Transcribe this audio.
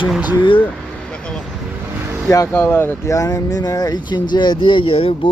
Üçüncüyü yakaladık. Yani Mine ikinci hediye geliyor. Bu.